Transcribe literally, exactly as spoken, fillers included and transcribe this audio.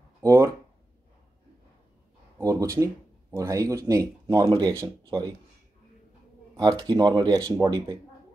और और कुछ नहीं, और है ही कुछ नहीं, normal reaction, sorry, अर्थ की normal reaction body पे।